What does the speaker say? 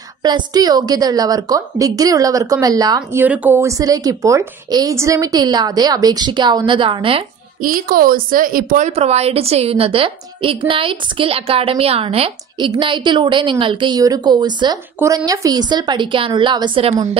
Plus 2 യോഗ്യത ഉള്ളവർക്കും degree ഉള്ളവർക്കുമെല്ലാം ഈ ഒരു കോഴ്സിലേക്ക് ഇപ്പോൾ ഏജ് ലിമിറ്റ് ഇല്ലാതെ അപേക്ഷിക്കാവുന്നതാണ്. ഈ കോഴ്സ് ഇപ്പോൾ പ്രൊവൈഡ് ചെയ്യുന്നത് ഇഗ്നൈറ്റ് സ്കിൽ അക്കാഡമിയാണ്. ഇഗ്നൈറ്റിലൂടെ നിങ്ങൾക്ക് ഈ ഒരു കോഴ്സ് കുറഞ്ഞ ഫീസിൽ പഠിക്കാനുള്ള അവസരമുണ്ട്.